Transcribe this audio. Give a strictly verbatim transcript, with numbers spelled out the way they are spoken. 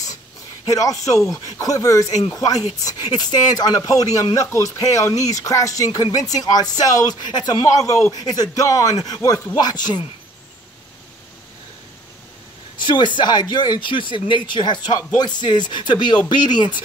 It also quivers in quiet. It stands on a podium, knuckles pale, knees crashing, convincing ourselves that tomorrow is a dawn worth watching. Suicide, your intrusive nature has taught voices to be obedient.